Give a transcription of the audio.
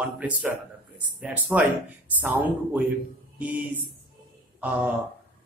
Place to another place. That's why sound wave is a